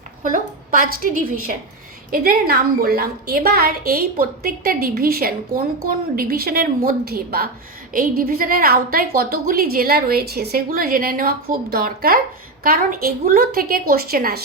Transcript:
হলো পাঁচটি ডিভিশন, এদের নাম বললাম। এবার এই প্রত্যেকটা ডিভিশন কোন কোন ডিভিশনের মধ্যে বা এই ডিভিশনের আওতায় কতগুলি জেলা রয়েছে সেগুলো জেনে নেওয়া খুব দরকার, কারণ এগুলো থেকে কোশ্চেন আসে।